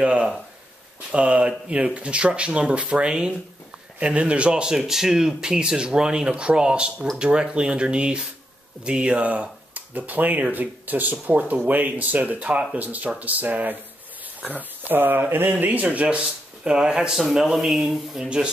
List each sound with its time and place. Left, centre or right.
0.0 s speech: right
16.6 s speech: centre
18.2 s speech: centre